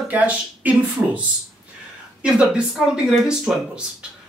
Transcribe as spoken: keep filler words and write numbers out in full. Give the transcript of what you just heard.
Cash inflows if the discounting rate is twelve percent.